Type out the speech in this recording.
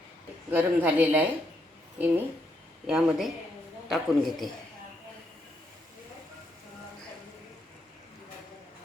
गरम झालेलं आहे, हे मी यामध्ये टाकून घेते.